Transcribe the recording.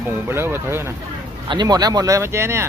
หมูเบลอเบอเทอร์นะ อันนี้หมดแล้วหมดเลยไหมเจ๊เนี่ย